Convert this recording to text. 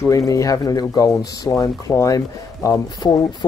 Join me having a little go on Slime Climb. Full